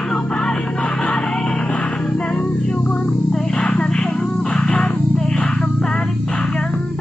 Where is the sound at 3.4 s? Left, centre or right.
Left.